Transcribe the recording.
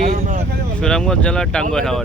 সুনামগঞ্জ জেলার টাঙ্গুয়ার হাওর।